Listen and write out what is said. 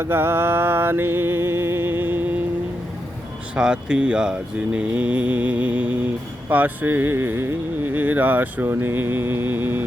বাগানে। সাথী আজ নেই পাশের আসনে।